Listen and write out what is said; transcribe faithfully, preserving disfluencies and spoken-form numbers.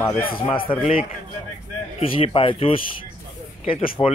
Ομάδες της Master League, τους γηπαετούς και τους.